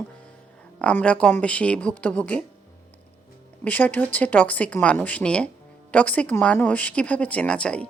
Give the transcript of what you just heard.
আমরা কম বেশি ভুক্তভোগী। বিষয়টা হচ্ছে টক্সিক মানুষ নিয়ে। টক্সিক মানুষ কিভাবে চেনা যায়?